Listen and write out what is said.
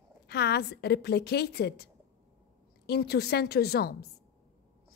Has replicated into centrosomes.